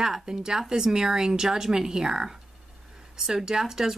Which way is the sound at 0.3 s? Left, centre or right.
Right.